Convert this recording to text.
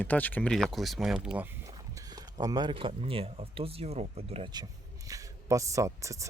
Тачки, мрія колись моя була. Америка, ні, авто з Європи, до речі. Passat CC.